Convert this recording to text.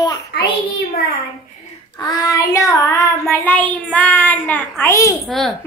आई मान आलो मला इमान आई.